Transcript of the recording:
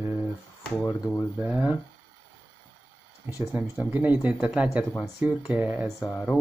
fordul be, és ezt nem is tudom kinagyítani, tehát látjátok, van szürke, ez a.